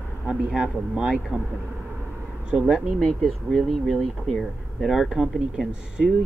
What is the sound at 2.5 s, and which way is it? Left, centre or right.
Speech, centre.